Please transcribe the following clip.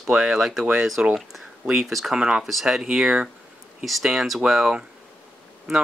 I like the way his little leaf is coming off his head here. He stands well. No